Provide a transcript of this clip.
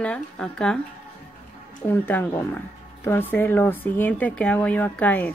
Acá un tangoma. Entonces lo siguiente que hago yo acá es